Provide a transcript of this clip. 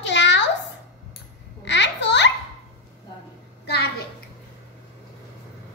Cloves and 4 garlic.